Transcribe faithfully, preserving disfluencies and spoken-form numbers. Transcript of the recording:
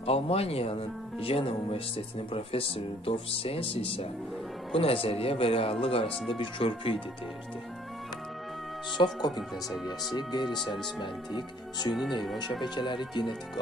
Almaniyanın Jena Universitetinin professoru Rudolf Sens isə bu nəzəriyyə və reallıq arasında bir körpü idi deyirdi. Soft coping nəzəriyyəsi qeyri-səlis məntiq, süni neyron şəbəkələri, genetik.